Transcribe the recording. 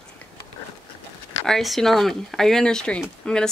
Alright, Tsunami, are you in their stream? I'm gonna